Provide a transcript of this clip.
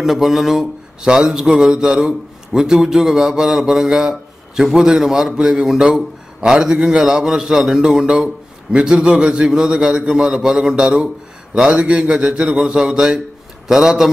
పనులను సాధించుకోగలుగుతారు. వృత్తి ఉద్యోగ వ్యాపారాల పరంగా చెప్పుదగిన మార్పులేవి ఉండవు. ఆర్థికంగా లాభనష్టాలు రెండూ ఉండవు. మిత్రులతో కలిసి వినోద కార్యక్రమాలు పాల్గొంటారు. రాజకీయంగా చర్చలు కొనసాగుతాయి. తరాతమ.